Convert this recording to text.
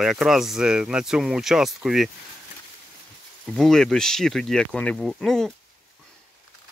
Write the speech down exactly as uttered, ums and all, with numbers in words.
Якраз на цьому участкові були дощі тоді, як вони були. Ну,